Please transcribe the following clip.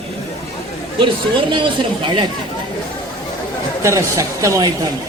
ഒരു സുവർണാവസരം പാഴാക്കി. അത്ര ശക്തമായിട്ടാണ്.